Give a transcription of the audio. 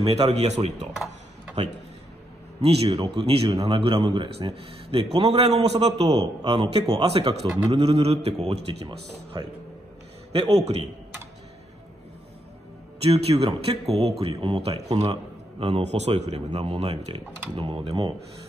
メタルギアソリッド。はい。26、27グラムぐらいですね。で、このぐらいの重さだと、結構汗かくとヌルヌルヌルってこう落ちてきます。はい。で、オークリー。19グラム。結構オークリー重たい。こんな、細いフレームなんもないみたいなものでも、